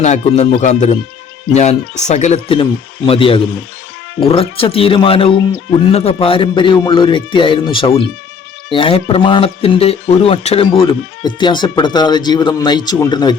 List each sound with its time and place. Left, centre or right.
0.0 s speech: left